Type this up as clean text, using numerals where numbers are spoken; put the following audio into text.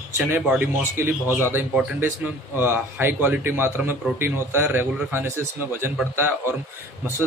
चने body moss के लिए बहुत ज़्यादा इंपॉर्टेंट है। इसमें हाई क्वालिटी मात्रा में प्रोटीन होता है। रेगुलर खाने से इसमें वजन बढ़ता है और मसल।